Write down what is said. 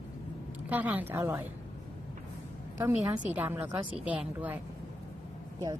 ท่าทางจะอร่อย ต้องมีทั้งสีดำแล้วก็สีแดงด้วย เดี๋ยว